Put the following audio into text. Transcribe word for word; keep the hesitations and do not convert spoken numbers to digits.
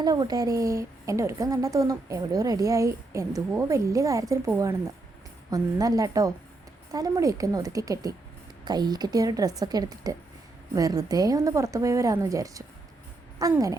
Hello കൂട്ടുകാരെ, എന്റെ ഒരുക്കം കണ്ടാൽ തോന്നും എവിടെയോ റെഡിയായി എന്തോ വലിയ കാര്യത്തിന് പോവുകയാണെന്ന്. ഒന്നല്ല കേട്ടോ, തലമുടിയൊക്കെ ഒന്ന് ഒതുക്കി കെട്ടി കൈ കിട്ടിയ ഒരു ഡ്രസ്സൊക്കെ എടുത്തിട്ട് വെറുതെ ഒന്ന് പുറത്തു പോയി വരാമെന്ന് വിചാരിച്ചു. അങ്ങനെ.